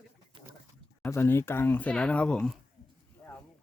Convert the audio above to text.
ครับตอนนี้กางเสร็จแล้วนะครับผม